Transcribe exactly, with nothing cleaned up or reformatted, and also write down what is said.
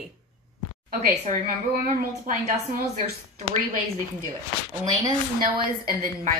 Okay, so remember when we're multiplying decimals, there's three ways we can do it. Elena's, Noah's, and then my